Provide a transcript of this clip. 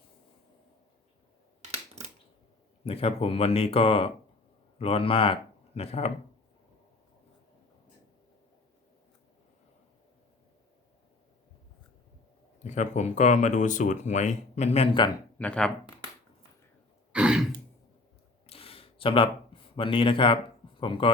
นะครับผมวันนี้ก็ ร้อนมากนะครับ นะครับผมก็มาดูสูตรหวยแม่นๆกันนะครับ สำหรับวันนี้นะครับผมก็